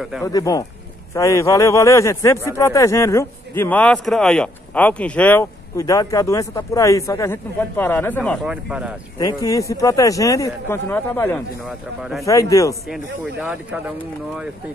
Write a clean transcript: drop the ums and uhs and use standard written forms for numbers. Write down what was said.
Tudo de bom. Isso aí, valeu, valeu, gente. Sempre se protegendo, viu? De máscara, aí, ó. Álcool em gel. Cuidado que a doença tá por aí, só que a gente não pode parar, né, seu Mário? Não pode parar. Tem que ir se protegendo e continuar trabalhando. Continuar trabalhando. Com fé em Deus. Tendo cuidado, cada um de nós tem.